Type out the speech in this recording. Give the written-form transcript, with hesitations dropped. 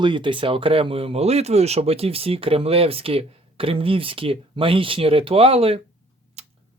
Молитися окремою молитвою, щоб оті всі кремлівські магічні ритуали.